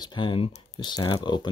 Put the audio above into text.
Pen, just snap open.